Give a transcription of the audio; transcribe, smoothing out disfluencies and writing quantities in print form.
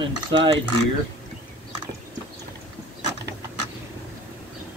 Inside here.